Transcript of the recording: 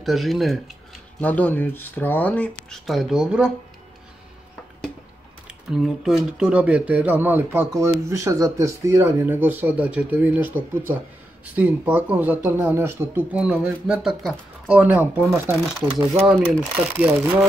Težine na donjoj strani, šta je dobro. Tu dobijete jedan mali pak, ovo je više za testiranje nego sad da ćete vi nešto pucat s tim pakom, zato nema nešto tu puno metaka. Ovo nemam pojma šta je nešto za zamjenu, šta ti ja znam.